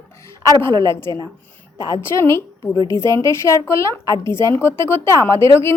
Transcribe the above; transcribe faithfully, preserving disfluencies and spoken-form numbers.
আর ভালো লাগছে না, তার জন্যেই পুরো ডিজাইনটা শেয়ার করলাম। আর ডিজাইন করতে করতে আমাদেরও কিন্তু।